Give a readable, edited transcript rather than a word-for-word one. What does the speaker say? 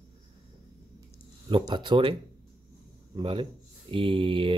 Los pastores, ¿vale? Y